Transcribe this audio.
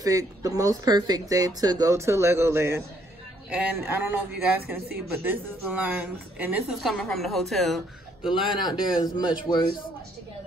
The most perfect day to go to Legoland. And I don't know if you guys can see, but this is the lines, and this is coming from the hotel. The line out there is much worse.